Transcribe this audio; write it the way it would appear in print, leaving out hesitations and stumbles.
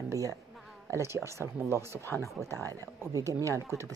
الأنبياء التي أرسلهم الله سبحانه وتعالى وبجميع الكتب.